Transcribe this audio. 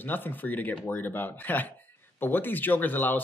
Nothing for you to get worried about. But what these jokers allow us